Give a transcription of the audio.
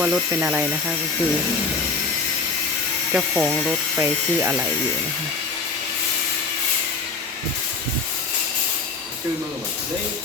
ว่ารถเป็นอะไรนะคะ ก็คือ เจ้าของรถไปซื้ออะไรอยู่นะคะ ជួយមើលបាទ។